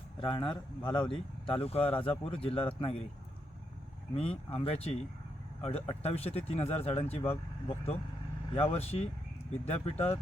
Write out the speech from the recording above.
राहणार भालावली, तालुका राजापूर, जिल्हा रत्नागिरी. मी आंब्याची 2800 ते 3000 झाडांची बाग बघतो. यावर्षी विद्यापीठात.